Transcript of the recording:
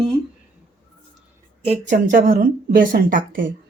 मी 1 चमचा भरून बेसन टाकते.